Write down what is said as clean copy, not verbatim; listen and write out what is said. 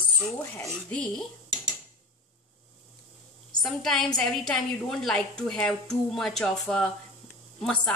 So healthy. Sometimes every time you don't like to have too much of a masala.